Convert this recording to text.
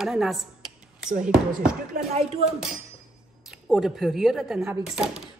Ananas solche große Stücklein reintun oder pürieren. Dann hab ich gesagt,